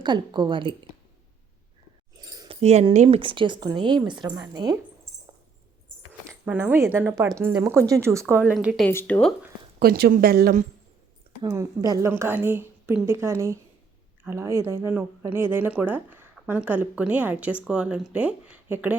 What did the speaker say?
కలుపుకోవాలి. ఇవన్నీ మిక్స్ చేసుకుని మిశ్రమాన్ని మనం ఏదన్నా పడుతుందేమో కొంచెం చూసుకోవాలండి టేస్టు. కొంచెం బెల్లం కానీ పిండి కానీ అలా ఏదైనా నూక కానీ ఏదైనా కూడా మనం కలుపుకొని యాడ్ చేసుకోవాలంటే ఎక్కడ.